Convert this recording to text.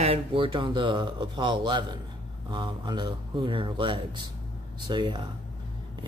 Worked on the Apollo 11, on the lunar legs. So yeah.